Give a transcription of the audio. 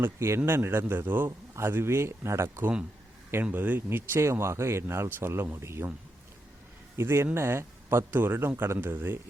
அவனுக்கு என்ன நடந்ததோ அதுவே நடக்கும் என்பது நிச்சயமாக என்னால் சொல்ல முடியும். இது என்ன, 10 வருடம் கடந்தது.